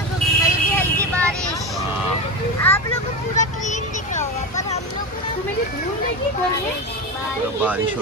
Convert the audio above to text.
हल्की हल्की बारिश। आप लोग को पूरा क्लीन दिख रहा होगा, पर हम लोग को ना पूरा बारिश। पूरा बारिश।